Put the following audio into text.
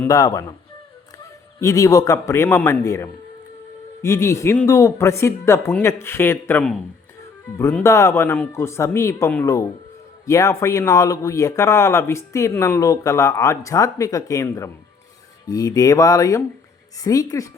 బృందావనం ఇది ఒక ప్రేమ మందిరం. ఇది హిందూ ప్రసిద్ధ పుణ్యక్షేత్రం. బృందావనంకు సమీపంలో 54 ఎకరాల విస్తీర్ణంలో కల ఆధ్యాత్మిక కేంద్రం. ఈ దేవాలయం శ్రీకృష్ణ.